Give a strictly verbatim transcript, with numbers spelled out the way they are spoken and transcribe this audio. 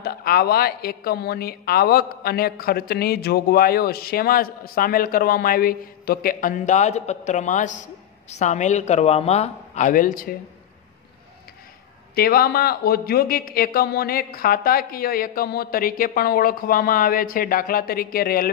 આવા એકમોની આવક અને ખર્ચની જોગવાઈઓ શેમાં સામેલ કરવામાં આવી? તો કે અંદાજપત્રમાં સામેલ કરવામાં આવેલ છે. તેવામાં ઔદ્યોગિક એકમોને ખાતાકીય એકમો તરીકે પણ ઓળખવામાં આવે છે. દાખલા તરીકે રેલવે.